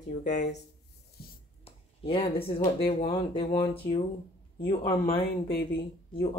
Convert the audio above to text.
You guys. Yeah, this is what they want. They want you. You are mine, baby. You